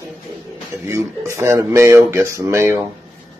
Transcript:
If you a fan of mayo, get some mayo.